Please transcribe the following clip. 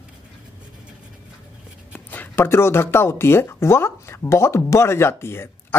प्रतिरोधकता होती है वह बहुत बढ़ जाती है।